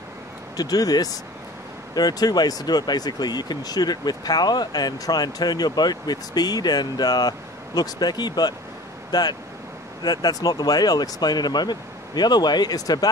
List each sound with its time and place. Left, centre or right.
0.6 s speech: left